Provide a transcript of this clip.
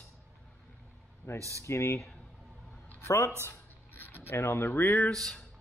Nice skinny front, and on the rears,